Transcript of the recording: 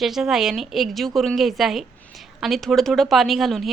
साहाय्याने एकजीव करून घ्यायचं आहे आणि थोडं थोडं पाणी घालून हे.